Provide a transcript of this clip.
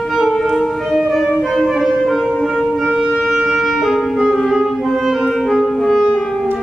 (no speech)